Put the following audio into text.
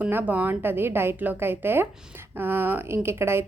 బాగుంటుంది డైట్లోకి అయితే. ఇంక ఇక్కడైతే.